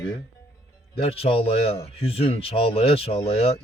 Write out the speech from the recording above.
Dert çağlaya, hüzün çağlaya çağlaya.